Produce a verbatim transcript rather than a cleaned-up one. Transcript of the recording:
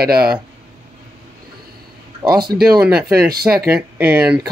Uh, Austin Dillon that finished second, and